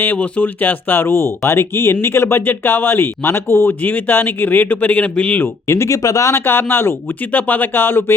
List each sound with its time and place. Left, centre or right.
0.4 s speech: left
3.7 s speech: left
5.6 s speech: left
6.3 s speech: left
7.3 s speech: left